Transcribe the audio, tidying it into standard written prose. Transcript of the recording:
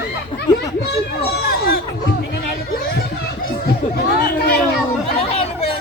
Yung bag mo!